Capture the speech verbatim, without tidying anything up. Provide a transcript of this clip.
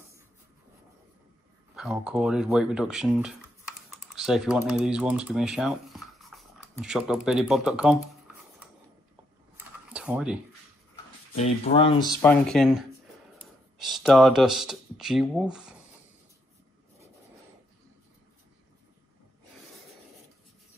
Power corded, weight reduction. Say if you want any of these ones, give me a shout. shop dot bearded bob dot com. Tidy. A brand spanking Stardust G-Wolf.